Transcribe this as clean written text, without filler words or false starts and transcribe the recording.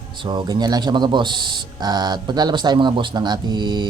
So ganyan lang siya mga boss. At paglalabas tayo mga boss ng ating